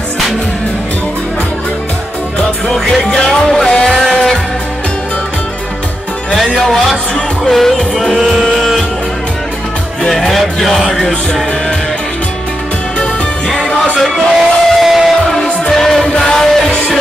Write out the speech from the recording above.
Dat vroeg ik jou echt. En jouw hart sloeg over. Je hebt ja gezegd. Jij was het mooiste meisje.